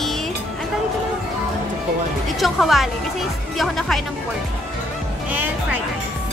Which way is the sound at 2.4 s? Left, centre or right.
Centre.